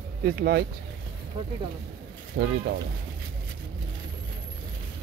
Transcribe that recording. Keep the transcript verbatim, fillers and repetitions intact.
This light? Thirty dollars. Thirty dollar.